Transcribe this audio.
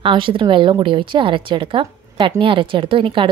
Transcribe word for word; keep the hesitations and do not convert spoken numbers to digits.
ആവശ്യത്തിന് വെള്ളം കൂടി ഒഴിച്ച് അരച്ചെടുക്കാം. ചട്നി അരച്ചെടുത്തു. ഇനി കടുക്.